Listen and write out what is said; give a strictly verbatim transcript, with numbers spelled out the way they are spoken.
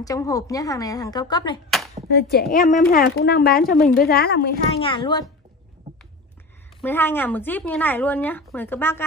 Trong hộp nhá, hàng này là hàng cao cấp này. Trẻ em em Hà cũng đang bán cho mình với giá là mười hai ngàn luôn. mười hai ngàn một zip như này luôn nhá. Mời các bác.